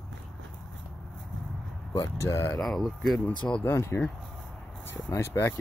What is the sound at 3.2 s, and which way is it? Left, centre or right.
Speech, left.